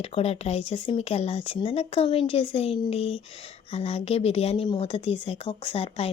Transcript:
మీరు కూడా ట్రై చేసి మీకు ఎలా వచ్చిందో నాకు కామెంట్ చేసేయండి. అలాగే బిర్యానీ మూత తీసాక ఒకసారి పైన.